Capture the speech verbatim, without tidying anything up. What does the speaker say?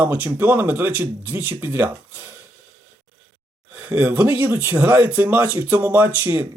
Чемпіонами, до речі, двічі підряд. Е, Вони їдуть, грають цей матч, і в цьому матчі.